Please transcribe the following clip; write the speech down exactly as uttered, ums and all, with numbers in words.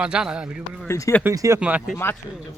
যা না, ভিডিও করে। ভিডিও ভিডিও মারি। মাছ।